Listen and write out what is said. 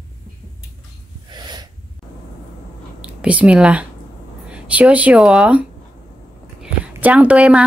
Bismillah. 秀秀哦，这样对吗？